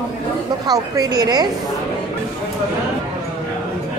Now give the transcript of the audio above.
Look how pretty it is.